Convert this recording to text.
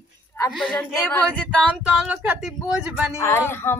आपको जानते ए भौजी, तो हम लोग खातिर बोझ बनी। अरे हम।